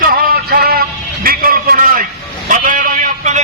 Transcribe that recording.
হওয়া ছাড়া বিকল্প নাই। অতএব আমি আপনাদের।